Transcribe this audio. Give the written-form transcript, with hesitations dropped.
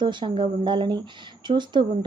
సంతోషంగా ఉండాలని చూస్తూ ఉంటారు.